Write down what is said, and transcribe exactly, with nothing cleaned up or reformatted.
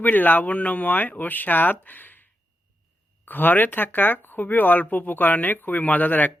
খুবই লাবণ্যময় ও স্বাদ। ঘরে থাকা খুবই অল্প উপকরণে খুবই মজাদার একটা।